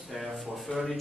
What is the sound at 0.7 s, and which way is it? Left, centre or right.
Speech, left.